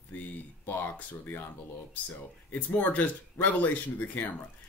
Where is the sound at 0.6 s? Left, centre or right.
Left.